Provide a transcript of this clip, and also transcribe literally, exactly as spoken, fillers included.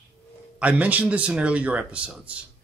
I mentioned this in earlier episodes.